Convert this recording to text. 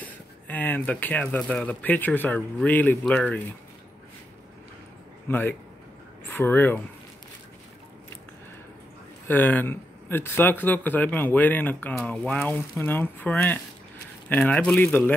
And the pictures are really blurry, like for real. And it sucks though, because I've been waiting a while, you know, for it. And I believe the